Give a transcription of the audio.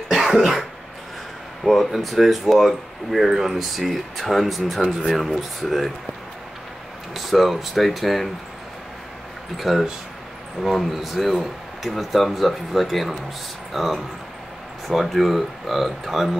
Well, in today's vlog, we are going to see tons and tons of animals today. So stay tuned because we're going to the zoo. Give a thumbs up if you like animals. If I do a time